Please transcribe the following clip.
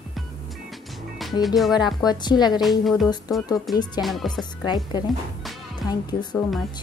Video अगर आपको अच्छी लग रही हो दोस्तों तो प्लीज़ चैनल को सब्सक्राइब करें। Thank you so much.